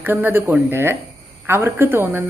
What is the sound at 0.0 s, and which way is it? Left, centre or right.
A woman's voice, right.